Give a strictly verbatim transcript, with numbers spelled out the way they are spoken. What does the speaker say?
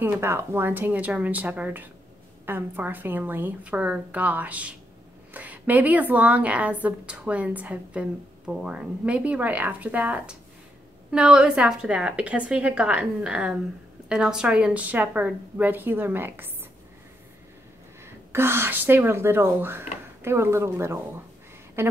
About wanting a German Shepherd um, for our family for, gosh, maybe as long as the twins have been born. Maybe right after that. No, it was after that because we had gotten um, an Australian Shepherd Red Heeler mix. Gosh, they were little. They were little, little. And of